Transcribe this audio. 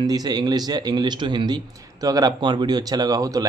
हिंदी से इंग्लिश या English to Hindi. तो अगर आपको हमारा वीडियो अच्छा लगा हो तो।